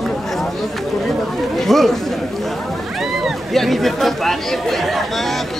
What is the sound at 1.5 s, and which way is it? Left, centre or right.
Speech, centre.